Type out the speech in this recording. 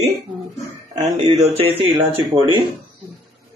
And ఇది వచ్చేసి ఇలాచి పొడి.